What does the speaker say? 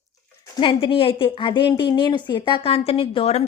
నందిని అయితే అదేంటి, నేను సీతాకాంత్ని దూరం